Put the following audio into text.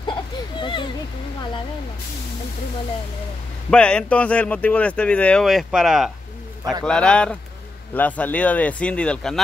Porque el día que fuimos a la vela, el primo le. Vaya, entonces el motivo de este video es para aclarar la salida de Cindy del canal.